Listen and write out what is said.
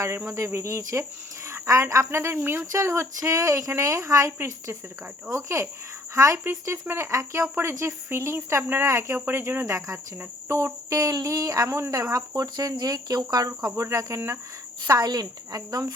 কার্ডের মধ্যে বেরিয়েছে। অ্যান্ড আপনাদের মিউচুয়াল হচ্ছে এখানে হাই প্রিস্টেসের কার্ড। ওকে, হাই প্রিস্টেস মানে একে অপরের যে ফিলিংসটা আপনারা একে অপরের জন্য দেখাচ্ছেন না, টোটালি এমন ভাব করছেন যে কেউ কারোর খবর রাখেন না, সাইলেন্ট, একদম।